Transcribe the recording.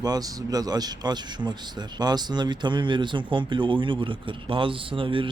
Bazısı biraz aç uçmak ister. Bazısına vitamin verirsin, komple oyunu bırakır. Bazısına verirsin.